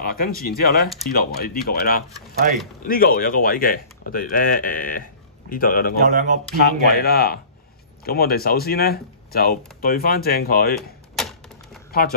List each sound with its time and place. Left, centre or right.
0.0 s speech: left
2.4 s speech: right
2.8 s speech: left
5.9 s speech: right
6.6 s speech: left
10.8 s typewriter: centre